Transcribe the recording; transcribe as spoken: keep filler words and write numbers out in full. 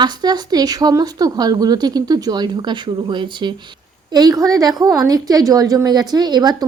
আস্তে আস্তে সমস্ত ঘরগুলোতে কিন্তু জল ঢোকা শুরু হয়েছে। এই ঘরে দেখো অনেকটাই জল জমে গেছে। এবার।